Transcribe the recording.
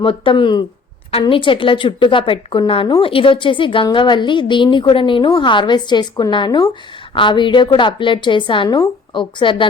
మొత్తం అన్ని చెట్ల చుట్టూగా పెట్టుకున్నాను. ఇది వచ్చేసి గంగవల్లి, దీన్ని కూడా నేను హార్వెస్ట్ చేసుకున్నాను. ఆ వీడియో కూడా అప్లోడ్ చేశాను, ఒకసారి దాని.